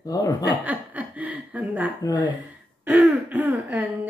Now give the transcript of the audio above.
All right. And that. Right. And.